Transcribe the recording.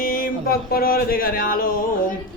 Pak পরওয়ারদিগারে Alam.